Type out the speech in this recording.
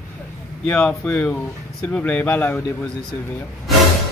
Yeah, freo, silvouplè, e pa la yo depoze CV an?